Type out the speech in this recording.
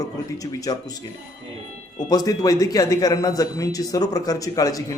प्रकृतीची विचारपूस केली. उपस्थित वैद्यकीय अधिकाऱ्यांना जखमींची सर्व प्रकारची काळजी घेण्याची.